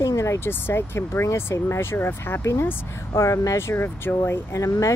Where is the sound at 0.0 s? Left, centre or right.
Left.